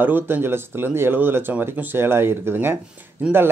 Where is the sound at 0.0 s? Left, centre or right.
Right.